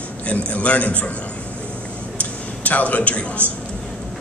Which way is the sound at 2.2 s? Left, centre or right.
Left.